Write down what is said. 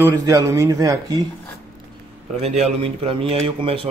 De alumínio vem aqui para vender alumínio para mim, aí eu começo.